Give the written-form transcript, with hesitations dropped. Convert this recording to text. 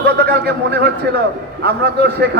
গতকালকে মনে হচ্ছিল আমরা তো শেখ।